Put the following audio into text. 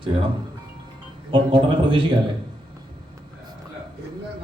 ചെയ്യണം. ഉടനെ പ്രതീക്ഷിക്കാം അല്ലേ?